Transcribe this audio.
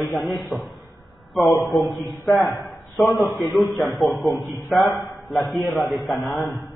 Oigan eso, por conquistar, son los que luchan por conquistar la tierra de Canaán.